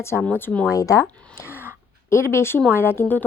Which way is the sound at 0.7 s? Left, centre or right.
Left.